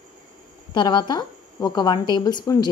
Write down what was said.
తర్వాత ఒక 1 table spoon.